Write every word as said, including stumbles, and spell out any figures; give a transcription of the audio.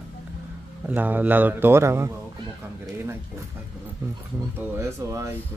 La, la doctora, va. Como cangrena y todo, ay, perdón, uh-huh. Todo eso, va, y pues.